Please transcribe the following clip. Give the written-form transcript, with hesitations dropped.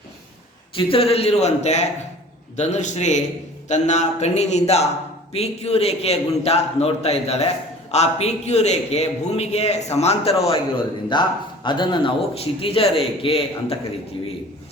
ಚಿತ್ರದಲ್ಲಿರುವಂತೆ ಧನುಶ್ರೀ ತನ್ನ ಕಣ್ಣಿನಿಂದ PQ ರೇಖೆಯ ಗುಂಟ ನೋಡ್ತಾ ಇದ್ದಾಳೆ. ಆ PQ ರೇಖೆ ಭೂಮಿಗೆ ಸಮಾಂತರವಾಗಿರೋದ್ರಿಂದ ಅದನ್ನು ನಾವು ಕ್ಷಿತಿಜ ರೇಖೆ ಅಂತ ಕರಿತೀವಿ.